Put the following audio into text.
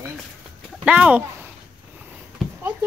Đâu?